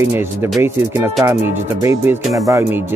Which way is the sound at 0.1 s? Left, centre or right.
Centre.